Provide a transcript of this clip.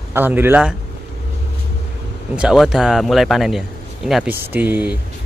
Alhamdulillah, insya Allah udah mulai panen ya. Ini habis di.